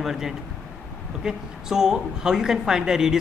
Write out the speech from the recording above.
Convergent. Okay, so how you can find the radius?